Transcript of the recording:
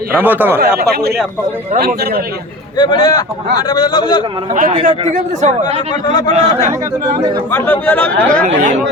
रामभाऊ थांबा.